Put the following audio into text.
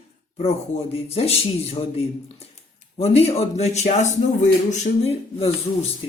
Проходить за 6 годин. Вони одночасно вирушили назустріч.